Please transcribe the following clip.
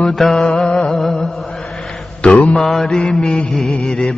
খোদা, তোমার মেহের।